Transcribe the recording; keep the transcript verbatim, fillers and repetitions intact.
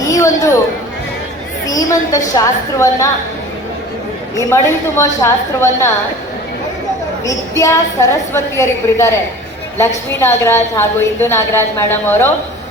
ಈ ಒಂದು ಸೀಮಂತ ಶಾಸ್ತ್ರವನ್ನ, ಈ ಮಡಿಲು ತುಂಬೋ ಶಾಸ್ತ್ರವನ್ನ ವಿದ್ಯಾ ಸರಸ್ವತಿಯರಿಬ್ಬರಿದ್ದಾರೆ, ಲಕ್ಷ್ಮೀ ನಾಗರಾಜ್ ಹಾಗೂ ಇಂದು ನಾಗರಾಜ್ ಮೇಡಮ್ ಅವರು.